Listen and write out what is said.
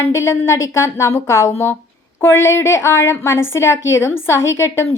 കണ്ടില്ലെന്ന് നടിക്കാൻ നമുക്കാവുമോ? കൊള്ളയുടെ ആഴം മനസ്സിലാക്കിയതും സഹികെട്ടും.